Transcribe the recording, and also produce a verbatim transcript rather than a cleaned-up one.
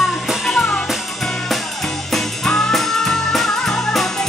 (no speech)